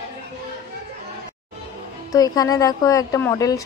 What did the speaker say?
তো এখানে দেখো একটা মডেল।